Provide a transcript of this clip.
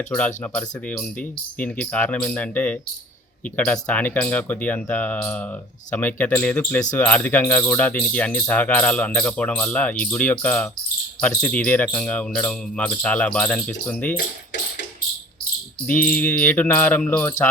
చూడాల్సిన పరిస్థితి ఉంది. దీనికి కారణం ఏంటంటే ఇక్కడ స్థానికంగా కొద్దిగా అంత సమైక్యత లేదు, ప్లస్ ఆర్థికంగా కూడా దీనికి అన్ని సహకారాలు అందకపోవడం వల్ల ఈ గుడి యొక్క పరిస్థితి ఇదే రకంగా ఉండడం మాకు చాలా బాధ అనిపిస్తుంది. ఏటూరునాగారంలో.